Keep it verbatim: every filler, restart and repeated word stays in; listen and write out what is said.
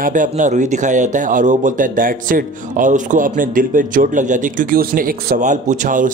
यहाँ पे अपना रुई दिखाया जाता है और वो बोलता है that's it, और उसको अपने दिल पे चोट लग जाती है क्योंकि उसने एक सवाल पूछा और।